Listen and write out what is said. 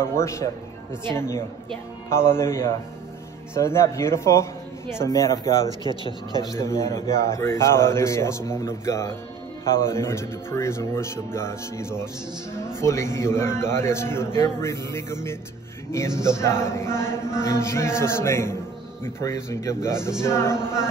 Worship that's in you. Yeah. Hallelujah. So isn't that beautiful? Yeah. So man of God, let's catch the man of God. Praise God. Hallelujah. This awesome woman of God. Hallelujah. Anointed to praise and worship God. She's awesome. Fully healed. God has healed every ligament in the body. In Jesus' name, we praise and give God the glory.